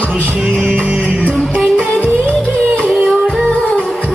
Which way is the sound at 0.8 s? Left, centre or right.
Right.